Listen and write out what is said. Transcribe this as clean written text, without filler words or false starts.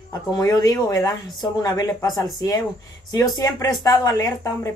Como yo digo, ¿verdad? Solo una vez le pasa al ciego. Si yo siempre he estado alerta, hombre.